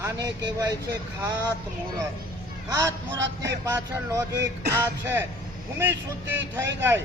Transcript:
આને કહેવાય છે ખાતમુહૂર્ત. ખાતમુહૂર્તની પાછળ લોજિક આ છે. ભૂમિ શુદ્ધિ થઈ ગઈ.